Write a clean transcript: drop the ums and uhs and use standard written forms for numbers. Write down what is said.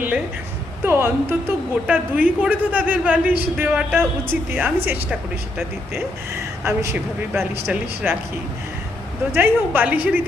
তো অন্তত গোটা দুই করে তো তাদের বালিশ দেওয়াটা উচিতই। আমি চেষ্টা করি সেটা দিতে, আমি সেভাবেই বালিশ টালিশ রাখি। তো যাই হোক, বালিশের।